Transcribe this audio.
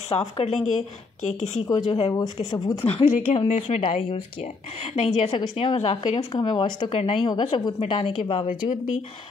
साफ़ कर लेंगे कि किसी को जो है वो उसके सबूत ना मिले कि हमने इसमें डाई यूज़ किया है। नहीं जी, ऐसा कुछ नहीं है, मजाक कर रही हूँ। उसको हमें वॉश तो करना ही होगा सबूत मिटाने के बावजूद भी।